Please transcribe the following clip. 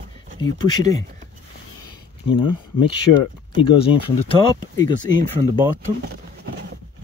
And you push it in. You know, make sure it goes in from the top, it goes in from the bottom.